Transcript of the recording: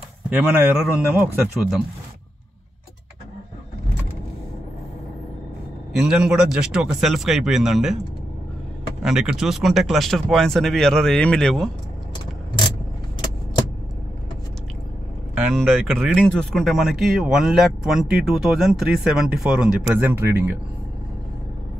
ఏమైనా ఎర్రర్ ఉందేమో ఒకసారి చూద్దాం. ఇంజన్ కూడా జస్ట్ ఒక సెల్ఫ్కి అయిపోయిందండి. అండ్ ఇక్కడ చూసుకుంటే క్లస్టర్ పాయింట్స్ అనేవి ఎర్రర్ ఏమీ లేవు. అండ్ ఇక్కడ రీడింగ్ చూసుకుంటే మనకి 1,22,374 ఉంది ప్రజెంట్ రీడింగ్.